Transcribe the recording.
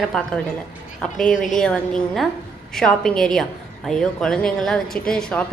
பார்க்க விடலை. அப்படியே வெளியே வந்தீங்கன்னா ஷாப்பிங் ஏரியா. ஐயோ, குழந்தைங்கள்லாம் வச்சுட்டு ஷாப்பிங்.